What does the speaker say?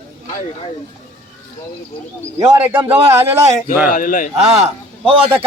व्यवहार एकदम जवळ आलेला आहे. आलेला आहे. हा, पाहू आता.